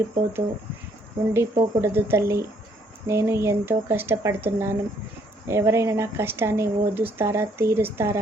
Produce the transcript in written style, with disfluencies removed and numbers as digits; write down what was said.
ఉండిపోకూడదు తల్లి. నేను ఎంతో కష్టపడుతున్నాను. ఎవరైనా నా కష్టాన్ని ఓదారుస్తారా, తీరుస్తారా?